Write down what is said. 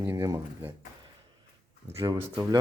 Нема, блядь. Вже виставляв.